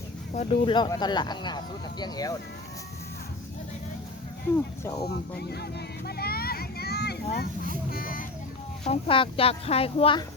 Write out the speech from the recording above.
ก็ดูเลาะตลาด ข้างหน้าสุดนะเพียงแอว ชะอมก็มี ฮะ ของฝากจากใครวะ